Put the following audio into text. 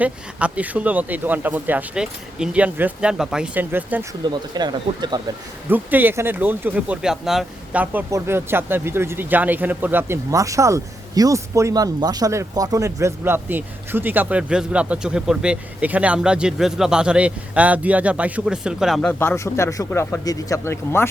আপনি সুন্দর মতো এই দোকানটার মধ্যে আসলে ইন্ডিয়ান ড্রেস নেন বা পাকিস্তান ড্রেস নেন, সুন্দর মতো কেনাকাটা করতে পারবেন। ঢুকতেই এখানে লোন চোখে পড়বে আপনার, তারপর পড়বে হচ্ছে আপনার ভিতরে যদি যান এখানে পড়বে আপনি মাশাল, হিউজ পরিমাণ মাশালের কটনের ড্রেসগুলো, আপনি সুতি কাপড়ের ড্রেসগুলো আপনার চোখে পড়বে। এখানে আমরা যে ড্রেসগুলো বাজারে 2000-2200 করে সেল করে, আমরা 1200-1300 করে অফার দিয়ে দিচ্ছি আপনাদেরকে।